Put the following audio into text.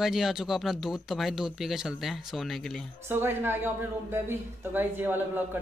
भाई जी आ चुका अपना दूध, तो भाई दूध पी के चलते हैं सोने के लिए। सो गाइस मैं आ गया अपने रूम पे अभी। तो गाइस ये वाला ब्लॉग।